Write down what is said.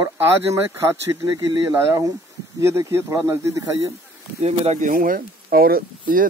और आज मैं खाद छींटने के लिए लाया हूँ। ये देखिए, थोड़ा नज़दीक दिखाइए, ये मेरा गेहूं है और ये।